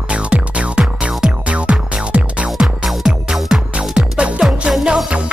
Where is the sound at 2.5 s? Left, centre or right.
Centre.